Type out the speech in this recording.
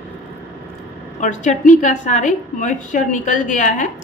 और चटनी का सारे मॉइस्चर निकल गया है।